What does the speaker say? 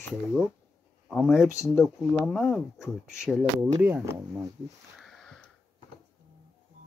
Şey yok. Ama hepsinde kullanma kötü şeyler olur yani, olmaz değil.